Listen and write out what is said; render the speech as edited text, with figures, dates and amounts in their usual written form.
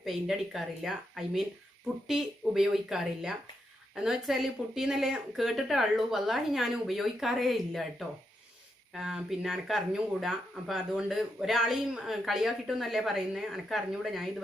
Paint അടിക്കാറില്ല. I mean putty ഉപയോഗിക്കാറില്ല. എന്ന് വെച്ചാൽ പുട്ടി എന്നല്ലേ കേട്ടിട്ടേ ഉള്ളൂ, വല്ലാഹി ഞാൻ ഉപയോഗിക്കാറേ ഇല്ല കേട്ടോ. പിന്നെ എനക്ക് അറിഞ്ഞുകൂടാ. അപ്പം അതുകൊണ്ട് ഒരാളെയും കളിയാക്കിയിട്ടൊന്നല്ലേ പറയുന്നത്, എനക്ക് അറിഞ്ഞുകൂടാ. ഞാൻ.